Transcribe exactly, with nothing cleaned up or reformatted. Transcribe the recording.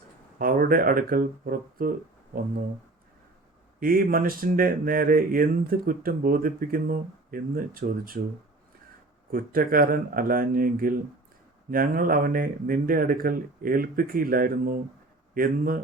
അവരുടെ അടുക്കൽ പുറത്തു വന്നു, ഈ മനുഷ്യന്റെ നേരെ എന്ത് കുറ്റം ബോധിപ്പിക്കുന്നു എന്ന് ചോദിച്ചു. കുറ്റക്കാരൻ അല്ലാഞ്ഞെങ്കിൽ ഞങ്ങൾ അവനെ നിന്റെ അടുക്കൽ ഏൽപ്പിക്കയില്ലായിരുന്നു എന്ന്.